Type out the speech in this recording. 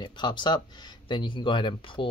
It pops up, then you can go ahead and pull.